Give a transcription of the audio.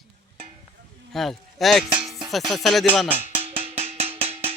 হ্যাঁ, এক ছেলে দিবা না।